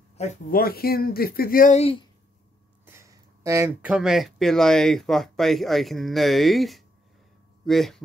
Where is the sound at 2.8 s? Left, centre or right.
Centre.